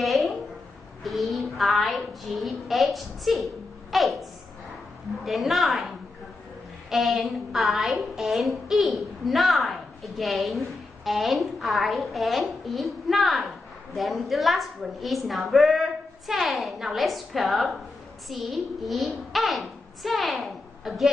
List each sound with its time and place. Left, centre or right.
0.0 s a sound: centre
1.0 s child singing: centre
3.9 s a woman's voice: centre